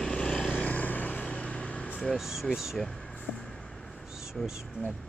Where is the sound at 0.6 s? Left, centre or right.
Left.